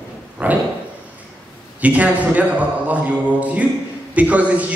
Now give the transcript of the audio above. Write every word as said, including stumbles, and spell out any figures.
Right? You can't forget about Allah in your worldview, because if you